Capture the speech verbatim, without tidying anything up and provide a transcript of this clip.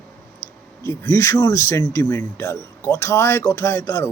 যে ভীষণ সেন্টিমেন্টাল, কথায় কথায় তার।